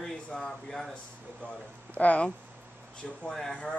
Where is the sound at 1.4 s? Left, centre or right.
Left.